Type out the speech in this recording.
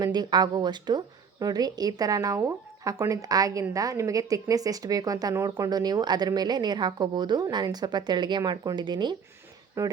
ಮಂದಿಗೆ ಆಗುವಷ್ಟು. ನೋಡಿರಿ, ಈ ಥರ ನಾವು ಹಾಕೊಂಡಿದ್ದು ಆಗಿಂದ ನಿಮಗೆ ತಿಕ್ನೆಸ್ ಎಷ್ಟು ಬೇಕು ಅಂತ ನೋಡಿಕೊಂಡು ನೀವು ಅದ್ರ ಮೇಲೆ ನೀರು ಹಾಕ್ಕೋಬೋದು. ನಾನು ಸ್ವಲ್ಪ ತೆಳ್ಳಗೆ ಮಾಡ್ಕೊಂಡಿದ್ದೀನಿ ನೋಡಿರಿ.